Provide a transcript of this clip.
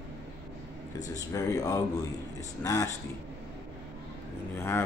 Because it's very ugly. It's nasty. When you have